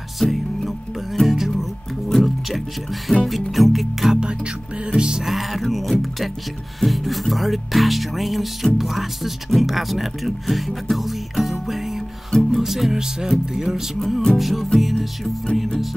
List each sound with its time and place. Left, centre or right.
0.2 s music: centre
3.3 s speech: centre
4.1 s speech: centre
5.3 s speech: centre
11.6 s music: centre
13.3 s speech: centre
13.9 s speech: centre